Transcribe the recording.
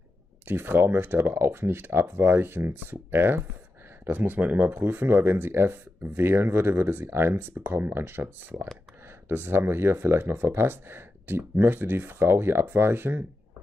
Die Frau möchte aber auch nicht abweichen zu F. Das muss man immer prüfen, weil wenn sie F wählen würde, würde sie 1 bekommen anstatt 2. Das haben wir hier vielleicht noch verpasst. Möchte die Frau hier abweichen?